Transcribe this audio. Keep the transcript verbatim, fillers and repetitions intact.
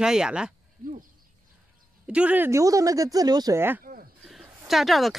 泉眼了，有，就是流的那个自流水，在这儿都。